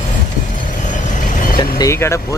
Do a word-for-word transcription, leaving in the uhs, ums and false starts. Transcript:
Chandigarh.